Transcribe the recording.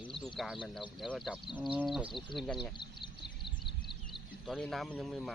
ฤดูกาลมันเราเดี๋ยวก็จับ อ๋อ ตกกลางคืนกันไง ตอนนี้น้ำมันยังไม่มา